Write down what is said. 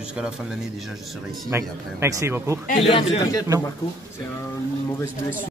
Jusqu'à la fin de l'année déjà, je serai ici. Et après, on Merci beaucoup. Vous êtes inquiet pour Marco? C'est une mauvaise blessure.